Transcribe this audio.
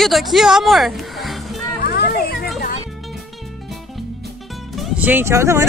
Aqui, ó, amor. Gente, olha o tamanho.